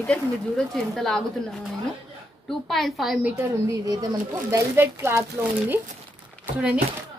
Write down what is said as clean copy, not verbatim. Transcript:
Metres మీరు చూడొచ్చు ఎంత లాగుతున్నానో నేను. 2.5 మీటర్ ఉంది. ఇదైతే మనకు వెల్వెట్ క్లాత్లో ఉంది చూడండి.